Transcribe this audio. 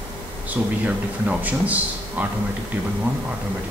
So we have different options: automatic table 1, automatic.